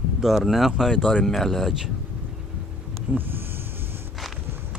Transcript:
دارنا وهاي دار ام علاج.